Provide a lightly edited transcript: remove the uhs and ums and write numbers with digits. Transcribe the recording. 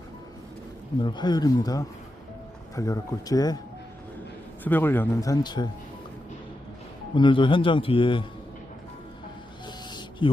오늘 화요일입니다. 달려라 꼴찌의 새벽을 여는 산책. 오늘도 현장 뒤에 이